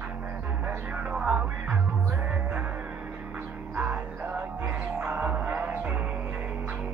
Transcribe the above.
And you know how we do it. I love getting money.